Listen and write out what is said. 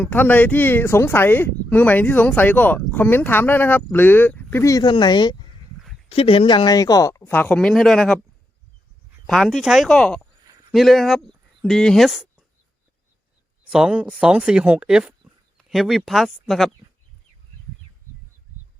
ท่านใดที่สงสัยมือใหม่ที่สงสัยก็คอมเมนต์ถามได้นะครับ หรือพี่ๆท่านไหน คิดเห็นยังไงก็ฝากคอมเมนต์ให้ด้วยนะครับ ผานที่ใช้ก็ นี่เลยนะครับ DH 2246 F Heavy Plus นะครับ